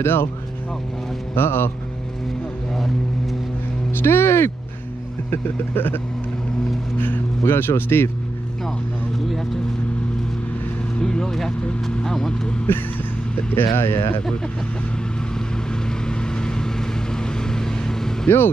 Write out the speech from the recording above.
Know. Oh God. Uh-oh. Oh God. Steve! We gotta show Steve. No, no. Do we have to? Do we really have to? I don't want to. Yeah. Yo,